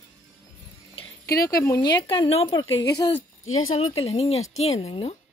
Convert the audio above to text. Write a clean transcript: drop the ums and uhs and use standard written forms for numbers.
Creo que muñeca no, porque eso ya es algo que las niñas tienen, ¿no?